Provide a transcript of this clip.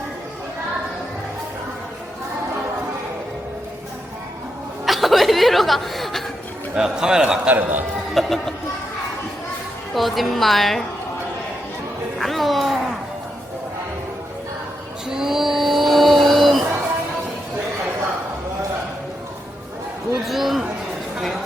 아, 왜 뒤로 가? 야, 카메라 낯가려나. 거짓말. 안녕. 줌. 노줌.